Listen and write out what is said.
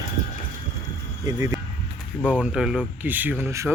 এদিকে ভবনটা হলো কৃষি অনুষদ।